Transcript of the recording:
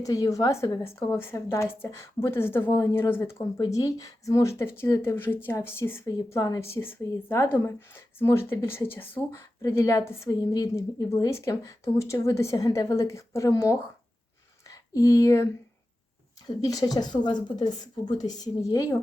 Тоді у вас обов'язково все вдасться. Будете задоволені розвитком подій, зможете втілити в життя всі свої плани, всі свої задуми, зможете більше часу приділяти своїм рідним і близьким, тому що ви досягнете великих перемог і більше часу у вас буде побути з сім'єю.